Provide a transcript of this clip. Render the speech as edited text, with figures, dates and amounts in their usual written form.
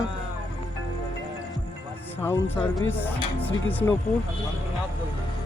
Sound service Srikrishnapur.